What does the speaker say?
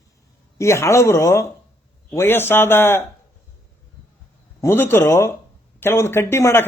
ಈ ಹಳಬರು, ವಯಸ್ಸಾದ ಮುದುಕರು ಕೆಲವೊಂದು ಕಡ್ಡಿ ಮಾಡಕ್ಕೆ.